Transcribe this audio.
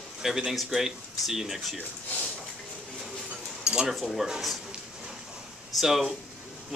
Everything's great. See you next year. Wonderful words. So.